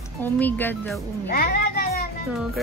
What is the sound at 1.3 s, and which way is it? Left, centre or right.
Music, centre.